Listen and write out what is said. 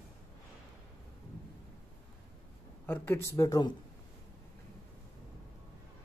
Or kids bedroom.